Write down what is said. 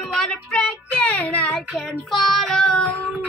What a break I can follow.